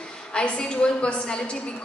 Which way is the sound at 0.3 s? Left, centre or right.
Centre.